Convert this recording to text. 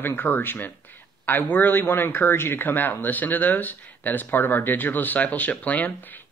Encouragement. I really want to encourage you to come out and listen to those. That is part of our digital discipleship plan.